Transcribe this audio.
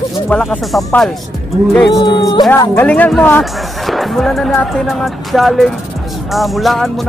Yung malakas sa sampal. Okay. Kaya galingan mo ha. Simulan na natin ang challenge. Hulaan mo na.